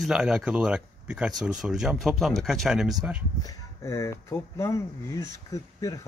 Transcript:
Alakalı olarak birkaç soru soracağım. Toplamda kaç hanemiz var? Toplam 141.